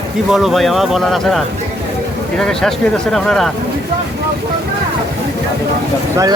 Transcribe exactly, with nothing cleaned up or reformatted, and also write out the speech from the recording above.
কি বলো ভাই, আমার বলার আছে না, এটাকে শেষ করে দিচ্ছেন আপনারা।